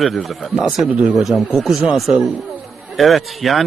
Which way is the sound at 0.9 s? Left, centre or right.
Right.